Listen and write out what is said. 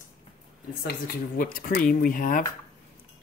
In substitute of whipped cream, we have